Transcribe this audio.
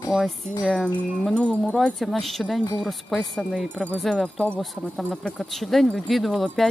Ось в минулому році в нас щодень був розписаний, привозили автобусами. Там, наприклад, щодень відвідувало 5.